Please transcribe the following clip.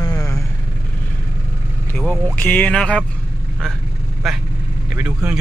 ถือว่าโอเคนะครับ ไปเดี๋ยวไปดูเครื่อง